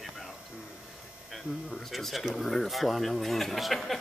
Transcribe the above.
Richard's getting ready to fly another one of these.